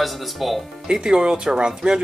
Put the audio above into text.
Size of this bowl. Heat the oil to around 300